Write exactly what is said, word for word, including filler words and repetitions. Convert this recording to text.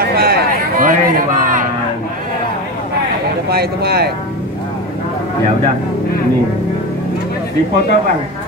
Woi, man. Itu Pak, itu Pak. Ya udah, ini. Di foto, Bang.